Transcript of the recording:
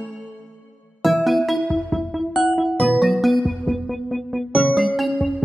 (no speech)